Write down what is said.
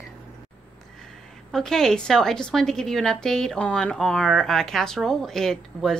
Okay, so I just wanted to give you an update on our casserole. It was